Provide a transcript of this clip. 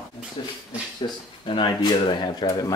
It's just an idea that I have, Trav. It might.